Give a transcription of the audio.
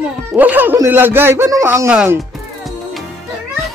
Wala akong nilagay. Paano maanghang?